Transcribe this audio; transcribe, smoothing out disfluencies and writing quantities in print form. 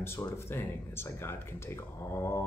Sort of thing. It's like God can take all